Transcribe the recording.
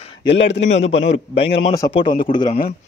எல்லா இடத்துலையுமே வந்து பண்ண ஒரு பயங்கரமான சப்போர்ட் வந்து கொடுக்குறாங்க.